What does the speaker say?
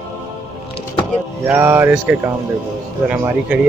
यार इसके काम देखो, इधर हमारी खड़ी।